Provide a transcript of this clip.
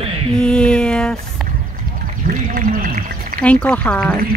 Yes. Ankle high.